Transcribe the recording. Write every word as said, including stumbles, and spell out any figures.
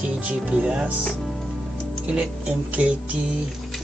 G Pilas, Elite M K T.